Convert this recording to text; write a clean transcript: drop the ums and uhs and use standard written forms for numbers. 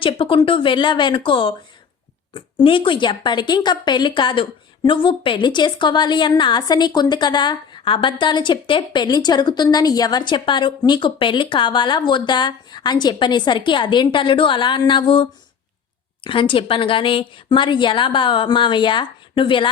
చెప్పుకుంటూ వెళ్ళావనుకో, నీకు ఎప్పటికీ ఇంకా పెళ్లి కాదు. నువ్వు పెళ్లి చేసుకోవాలి అన్న ఆశ నీకుంది కదా. అబద్ధాలు చెప్తే పెళ్లి జరుగుతుందని ఎవరు చెప్పారు? నీకు పెళ్లి కావాలా వద్దా అని చెప్పనేసరికి, అదేంటల్లుడు అలా అన్నావు అని చెప్పాను. కానీ మరి ఎలా మామయ్య, నువ్వు ఎలా